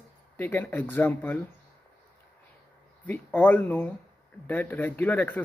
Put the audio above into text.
Take an example. We all know that regular exercise.